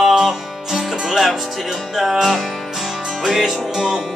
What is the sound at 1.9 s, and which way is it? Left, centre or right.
Music, centre.